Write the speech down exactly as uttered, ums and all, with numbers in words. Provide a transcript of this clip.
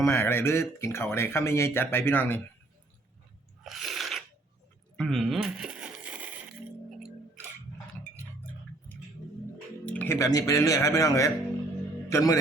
มาอะไรหรือกินข้าวอะไรข้าวไม่ไงจัดไปพี่น้องนี่ อือหือ เฮ็ดแบบนี้ไปเรื่อยๆครับพี่น้องเลย จนมื้อ